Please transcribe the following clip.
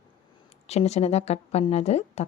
சின்ன சின்னதாக கட் பண்ணது.